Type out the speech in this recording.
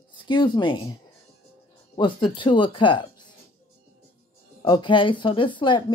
Excuse me, was the Two of Cups. Okay, so this let